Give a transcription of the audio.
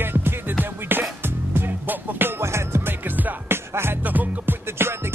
Get kid and then we jet. But before I had to make a stop, I had to hook up with the dread.